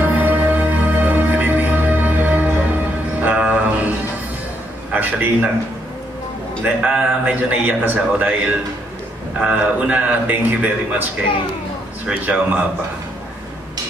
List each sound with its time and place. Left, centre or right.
0.0 s music: right
4.9 s a sound: centre
6.6 s a man's voice: centre
9.4 s a man's voice: centre
12.1 s a man's voice: centre